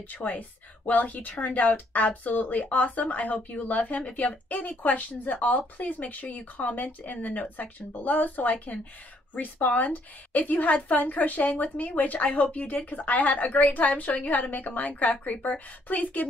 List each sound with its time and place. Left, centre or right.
0.1 s speech: left